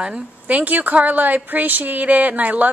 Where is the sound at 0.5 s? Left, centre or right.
Right.